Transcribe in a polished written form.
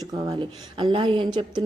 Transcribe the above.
కోవాలి. అల్లా ఏం చెప్తున్నారు?